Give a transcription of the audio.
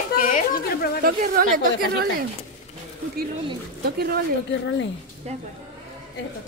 ¿Qué? Yo quiero probar. Toque role, toque role. Toque role. Toque role. Toque role. Ya fue.